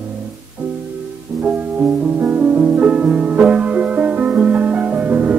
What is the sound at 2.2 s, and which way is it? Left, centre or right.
Music, right.